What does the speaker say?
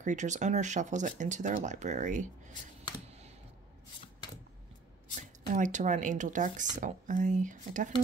Creature's owner shuffles it into their library. I like to run angel decks, so I definitely